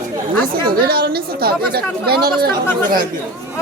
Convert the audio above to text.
নিচে এটা আরো নিচে থাক, এটা ব্যানারের।